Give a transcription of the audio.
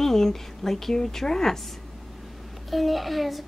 Like your dress. And it has